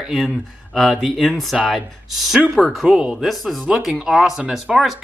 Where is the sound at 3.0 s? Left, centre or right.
Centre.